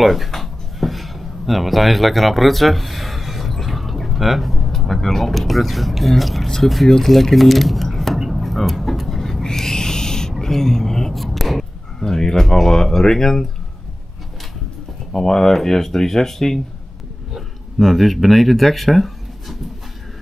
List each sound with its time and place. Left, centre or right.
0.0 s speech: centre
0.3 s a sound: centre
4.7 s speech: centre
7.3 s a sound: centre
12.5 s speech: centre
15.2 s speech: centre
17.7 s speech: centre